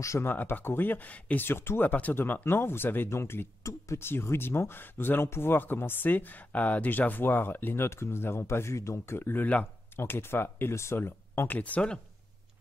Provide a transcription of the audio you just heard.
Chemin à parcourir et surtout à partir de maintenant, vous avez donc les tout petits rudiments, nous allons pouvoir commencer à déjà voir les notes que nous n'avons pas vues, donc le La en clé de Fa et le Sol en clé de Sol.